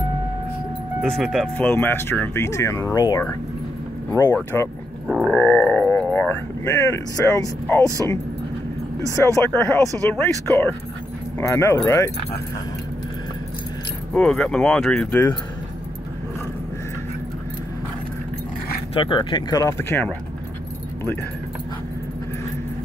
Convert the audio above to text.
Listen to that Flowmaster and V10 roar. Roar, Tuck. Roar. Man, it sounds awesome. It sounds like our house is a race car. Well, I know, right? Oh, I got my laundry to do. Tucker, I can't cut off the camera.